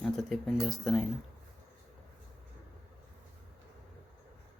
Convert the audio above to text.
आता ते पण जास्त नाही ना.